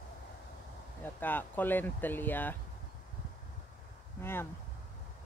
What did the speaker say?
แล้วก็โคเลนเตเลีย งาม